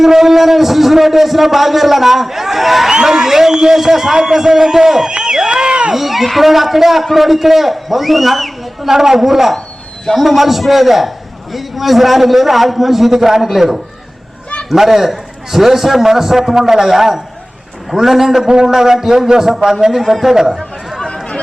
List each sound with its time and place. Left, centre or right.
0.0 s a man's voice: centre
2.9 s a man's voice: centre
3.5 s a man's voice: right
3.8 s a man's voice: centre
5.1 s a sound: right
5.9 s a man's voice: centre
8.9 s a man's voice: centre
18.4 s a man's voice: right
18.7 s a man's voice: centre
21.1 s run: left